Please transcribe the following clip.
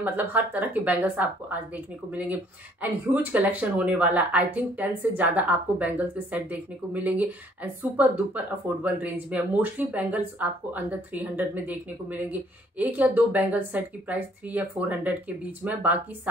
मतलब हर तरह के बैंगल्स आपको आज देखने को मिलेंगे and huge collection होने वाला। I think 10 से ज़्यादा आपको बैंगल्स के सेट देखने को मिलेंगे and super duper affordable range में। मोस्टली बैंगल्स आपको अंदर 300 में देखने को मिलेंगे। एक या दो बैंगल सेट की प्राइस 300 या 400 के बीच में, बाकी।